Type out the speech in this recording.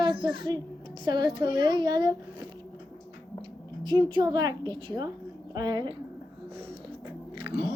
Salatası, salatalığı yani kimchi olarak geçiyor. Yani.